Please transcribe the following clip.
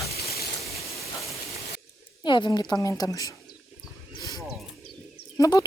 Nie wiem, nie pamiętam już. No bo